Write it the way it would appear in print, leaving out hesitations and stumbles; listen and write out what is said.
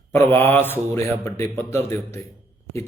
پرواس ہو رہیا وڈے پدھر دے اتے۔ ایہہ۔